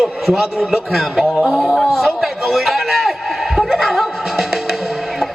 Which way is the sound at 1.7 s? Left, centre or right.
Centre.